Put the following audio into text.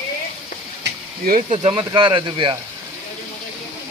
यो ही तो चमत्कार है दिव्या।